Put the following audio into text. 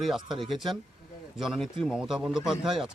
আস্থা রেখেছেন জননেত্রী মমতা বন্দ্যোপাধ্যায়।